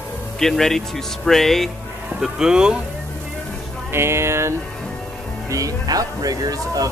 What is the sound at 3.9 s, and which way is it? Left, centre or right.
Speech, right.